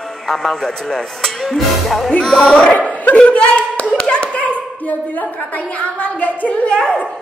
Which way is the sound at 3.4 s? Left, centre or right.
Left.